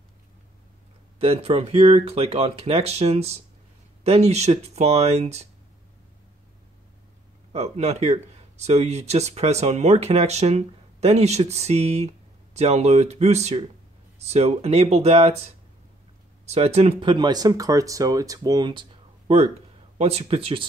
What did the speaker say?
Then from here, click on connections. Then you should find, oh, not here. So you just press on more connection. Then you should see download booster. So enable that. So I didn't put my SIM card, so it won't work. Once you put your